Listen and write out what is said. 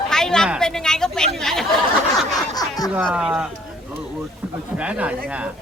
ใครรำเป็นยังไงก็เป็นอย่างนั้น 这个我这个拳呢，你看。